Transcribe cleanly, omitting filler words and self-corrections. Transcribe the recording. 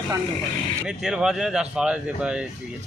কাণ্ড করে। আমি তেল ভরার জন্য।